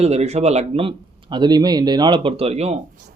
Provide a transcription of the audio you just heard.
ரிஷப லக்னம், அதுலேயுமே இன்றைய நாளை பொறுத்த வரைக்கும்.